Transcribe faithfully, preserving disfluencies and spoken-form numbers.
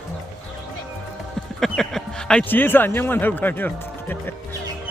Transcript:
아니, 뒤에서 안녕만 하고 가면 어떡해.